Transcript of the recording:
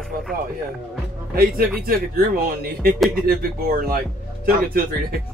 That's what I thought, yeah. He took a Dremel and he did a big bore and like took it 2 or 3 days.